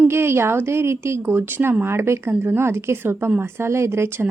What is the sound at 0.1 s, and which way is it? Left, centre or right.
A woman's voice, right.